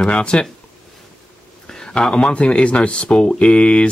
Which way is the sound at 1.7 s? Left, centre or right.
Centre.